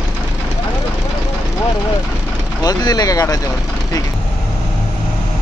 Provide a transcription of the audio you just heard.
वर वर. वरती दिले का घाटाच्या वर? ठीक आहे.